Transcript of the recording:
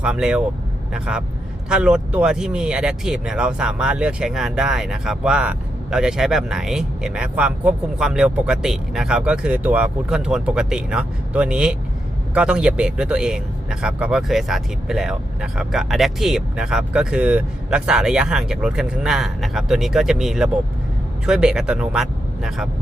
ความเร็วนะครับ ถ้ารถตัวที่มี Adaptive เนี่ยเราสามารถเลือกใช้งานได้นะครับว่าเราจะใช้แบบไหนเห็นไหมความควบคุมความเร็วปกตินะครับ ก็คือตัว Cruise Control ปกติเนาะตัวนี้ ก็ต้องเหยียบเบรกด้วยตัวเองนะครับก็เคยสาธิตไปแล้วนะครับกับ Adaptive นะครับก็คือรักษาระยะห่างจากรถคันข้างหน้านะครับ ตัวนี้ก็จะมีระบบ ช่วยเบรกอัตโนมัตินะครับ